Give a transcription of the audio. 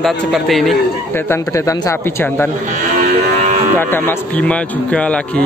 Seperti ini, pedetan-pedetan sapi jantan. Itu ada Mas Bima juga lagi.